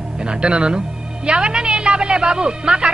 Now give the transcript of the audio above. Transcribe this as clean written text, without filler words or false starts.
నేను అంటేనా నన్ను? ఎవరినైనా ఏం లాభంలే బాబు, మా.